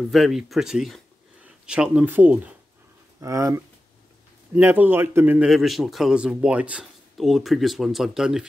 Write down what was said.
Very pretty Cheltenham Fawn. Never liked them in their original colours of white, all the previous ones I've done. If